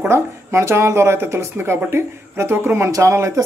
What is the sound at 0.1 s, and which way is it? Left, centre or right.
Speech, right.